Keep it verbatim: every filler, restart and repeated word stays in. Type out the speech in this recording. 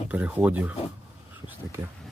Переходів, щось таке.